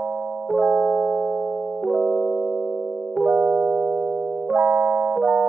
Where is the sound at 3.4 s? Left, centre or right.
Right.